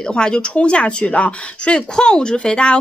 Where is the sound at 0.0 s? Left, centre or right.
Centre.